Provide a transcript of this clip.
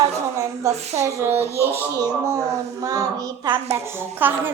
Tonlarında sarı, yeşil, mor, mavi, pembe, kahverengi.